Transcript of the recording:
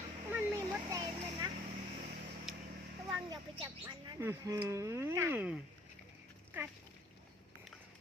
มันมีมดแดงเลยนะ ระวังอย่าไปจับมันนะ อือหือ กัด